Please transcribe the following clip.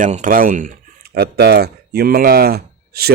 Crown. At yung mga